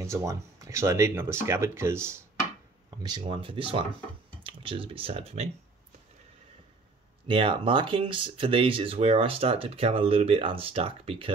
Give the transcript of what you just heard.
One. Actually, I need another scabbard because I'm missing one for this one, which is a bit sad for me. Now, markings for these is where I start to become a little bit unstuck because